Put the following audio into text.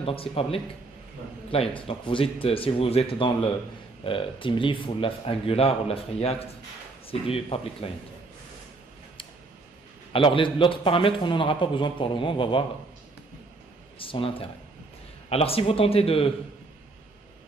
Donc c'est public client. Donc si vous êtes dans le Thymeleaf ou la Angular ou la React, c'est du public client. Alors l'autre paramètre, on n'en aura pas besoin pour le moment, on va voir son intérêt. Alors si vous tentez de